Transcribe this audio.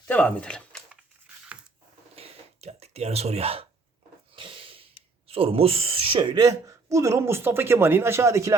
Devam edelim. Geldik diğer soruya. Sorumuz şöyle. Bu durum Mustafa Kemal'in aşağıdakiler